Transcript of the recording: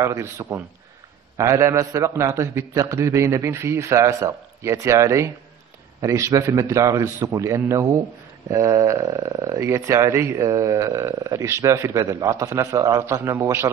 العارض للسكون. على ما سبق نعطف بالتقليل بين بين في فعسى، يأتي عليه الإشباع في المد العارض للسكون لأنه يأتي عليه الإشباع في البدل. عطفنا مباشرة.